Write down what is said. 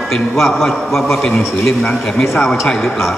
เป็นว่าเป็นหนังสือเล่มนั้น แต่ไม่ทราบว่าใช่หรือเปล่า